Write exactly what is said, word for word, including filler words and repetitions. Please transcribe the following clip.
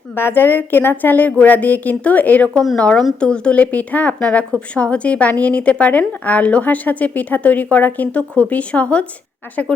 বাজারের কেনা চালের গুঁড়া দিয়ে কিন্তু এরকম নরম তুলতুলে পিঠা আপনারা খুব সহজেই বানিয়ে নিতে পারেন। আর লোহার সাঁচে পিঠা তৈরি করা কিন্তু খুবই সহজ। আশা।